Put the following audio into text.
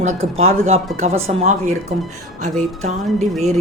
உனக்கு பாதுகாப்பு கவசமாக இருக்கும். அதை தாண்டி வேறு.